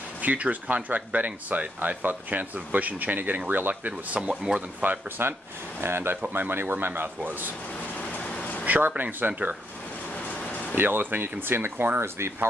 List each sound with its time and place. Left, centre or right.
0.2 s speech: right
4.1 s speech: right
5.2 s speech: right
5.8 s speech: right
6.3 s speech: right
7.0 s speech: right
8.1 s a sound: left
8.6 s speech: right
10.2 s a sound: left
10.7 s speech: right
12.0 s speech: right